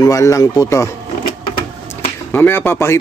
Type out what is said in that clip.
Manual lang po to. Mamaya papakita.